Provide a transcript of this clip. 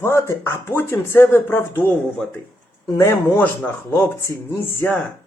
А потім це виправдовувати. Не можна, хлопці, нізя.